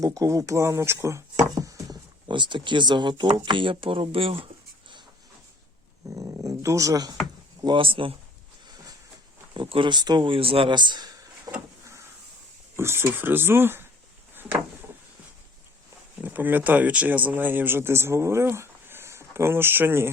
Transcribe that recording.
Бокову планочку. Ось такі заготовки я поробив. Дуже класно. Використовую зараз ось цю фрезу. Не пам'ятаю, чи я за неї вже десь говорив. Певно, що ні.